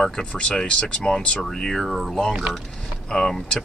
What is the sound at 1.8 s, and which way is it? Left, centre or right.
Speech, centre.